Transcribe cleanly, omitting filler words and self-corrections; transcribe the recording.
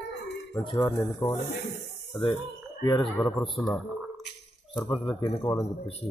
మంచివారిని ఎన్నుకోవాలి. అదే టీఆర్ఎస్ బలపరుస్తున్న సర్పంచులకు ఎన్నుకోవాలని చెప్పేసి.